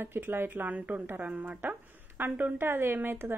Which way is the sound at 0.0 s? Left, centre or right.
Right.